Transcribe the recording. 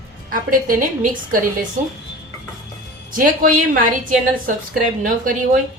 આપણે તેને મિક્સ કરી લેશું. જે કોઈએ મારી ચેનલ સબસ્ક્રાઈબ ન કરી હોય.